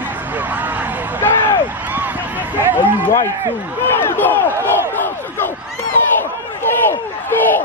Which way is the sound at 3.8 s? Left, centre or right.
Left.